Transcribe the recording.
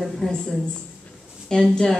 Presence. And